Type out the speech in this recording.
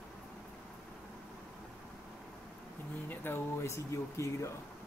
Ini nak tahu IC dia okey ke tak.